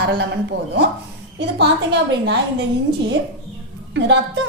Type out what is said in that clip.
அரை லெமன் போதும். இது பார்த்தீங்க அப்படின்னா இந்த இஞ்சி ரத்தம்